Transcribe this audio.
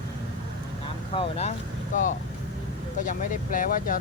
น้ำเข้านะ ก็ยังไม่ได้แปลว่าจะ